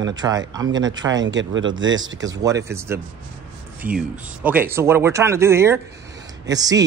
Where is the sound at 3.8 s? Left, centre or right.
Right.